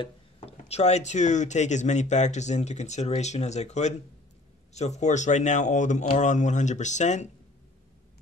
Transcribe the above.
Tried to take as many factors into consideration as I could. So of course right now all of them are on 100%.